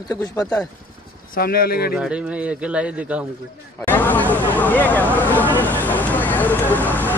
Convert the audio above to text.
तो कुछ पता है? सामने वाली गाड़ी में अकेला ही दिखा हमको।